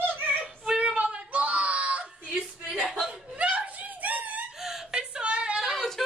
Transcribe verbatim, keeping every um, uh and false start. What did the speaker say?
We were both like, ah! Did you spit it out? No, she didn't! I saw it. No.